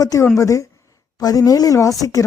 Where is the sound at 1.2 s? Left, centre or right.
Left.